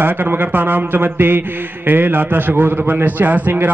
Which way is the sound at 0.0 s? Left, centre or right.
Right.